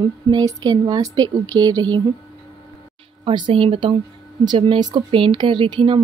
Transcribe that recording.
मैं इस कैनवास पे उकेर रही हूँ। और सही बताऊँ, जब मैं इसको पेंट कर रही थी ना,